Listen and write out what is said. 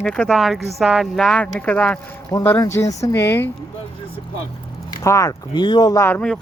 Ne kadar güzeller, ne kadar. Bunların cinsi ne? Bunlar cinsi park. Park. Büyüyorlar mı?